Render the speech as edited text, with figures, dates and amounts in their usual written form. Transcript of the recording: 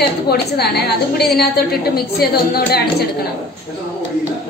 ചേർത്ത് പൊടിച്ചതാണ്. അതും കൂടി ഇതിനകത്തോട്ടിട്ട് മിക്സ് ചെയ്ത് ഒന്നുകൂടെ അടിച്ചെടുക്കണം.